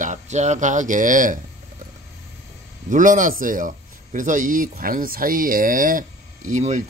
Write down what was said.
납작하게 눌러놨어요. 그래서 이 관 사이에 이물.